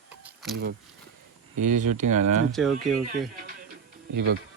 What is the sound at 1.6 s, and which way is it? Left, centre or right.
Speech, right.